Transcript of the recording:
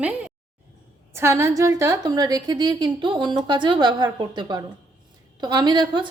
ছানার জলটা তোমরা রেখে দিয়ে কিন্তু অন্য কাজেও ব্যবহার করতে পারো। তো আমি দেখো।